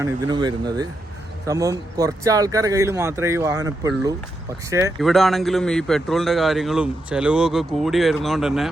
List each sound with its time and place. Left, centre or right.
0.0 s speech: centre
5.0 s a man's voice: centre